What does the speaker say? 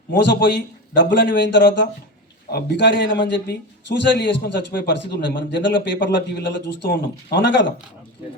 మోసపోయి డబ్బులన్నీ పోయిన తర్వాత బికారి అయినామని చెప్పి సూసైడ్ చేసుకొని చచ్చిపోయే పరిస్థితి ఉన్నాయి. మనం జనరల్గా పేపర్లో, టీవీలలో చూస్తూ ఉన్నాం, అవునా కదా?